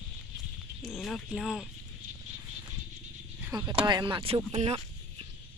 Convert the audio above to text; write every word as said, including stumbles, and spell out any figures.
นี่เนาะพี่น้อง เฮาก็ต่อยเอาหมากชุบมันเนาะ